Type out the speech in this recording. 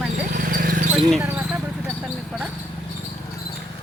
అండి. వచ్చిన తర్వాత ఇప్పుడు చూపిస్తాను మీకు కూడా.